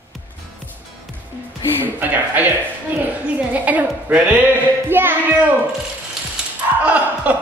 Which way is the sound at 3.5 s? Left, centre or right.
Centre.